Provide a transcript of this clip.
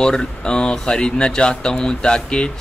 और ख़रीदना चाहता हूँ ताकि।